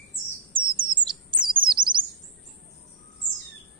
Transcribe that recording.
(no speech)